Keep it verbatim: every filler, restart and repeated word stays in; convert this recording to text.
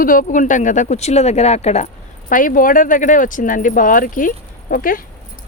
దోపుకుంటాం కదా కుర్చీల దగ్గర, అక్కడ పై బోర్డర్ దగ్గరే వచ్చిందండి బార్కి. ఓకే.